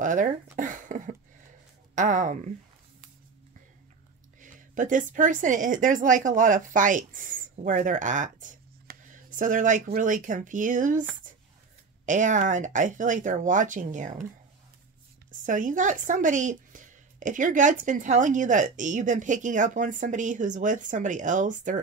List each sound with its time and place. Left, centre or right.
0.0 s speech: right
4.4 s a woman's voice: right
15.4 s speech: right